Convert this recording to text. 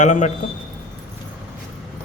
తాళం పట్టుకో.